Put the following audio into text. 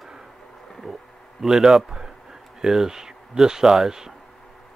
Lit up is this size.